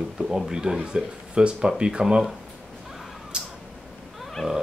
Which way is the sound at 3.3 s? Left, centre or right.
Centre.